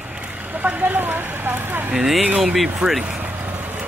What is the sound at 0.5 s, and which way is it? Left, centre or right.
Vehicle, right.